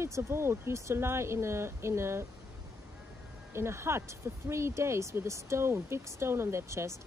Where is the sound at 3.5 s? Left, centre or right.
Right.